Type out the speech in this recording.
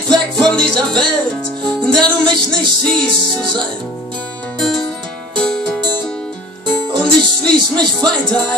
Weg von dieser Welt, in der du mich nicht siehst, zu sein. Und ich schließ mich weiter.